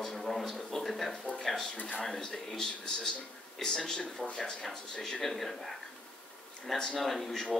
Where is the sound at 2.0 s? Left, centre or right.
Centre.